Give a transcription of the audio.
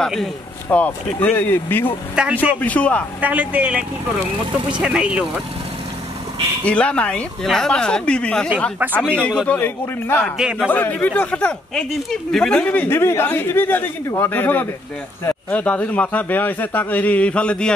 অ, এই বিহু, তাহলে বিচুৱা। তাহলে তে এলা কি করং? মোর তো পয়সা নাই লগত। ইলা নাই, পাছত দিবি। আমি এই কথা এই কৰিম না। দে, পাছত দিবি তো খাটাং। এই দিম, দিম। দিবি, দিবি, দিবি, দাদি। দিবি, দাদি কিন্তু। অ, দে, দে, দে। এ, দাদিৰ মাথা বেয়া হৈছে, তাক হেৰি এইফালে দি।